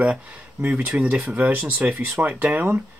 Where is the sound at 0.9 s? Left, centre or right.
Right.